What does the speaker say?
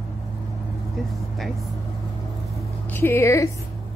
This is nice. Cheers.